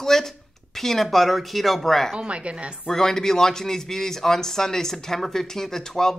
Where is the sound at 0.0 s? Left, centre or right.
Centre.